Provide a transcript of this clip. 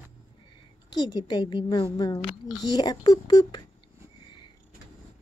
Get it, baby Momo. Yeah, boop, boop.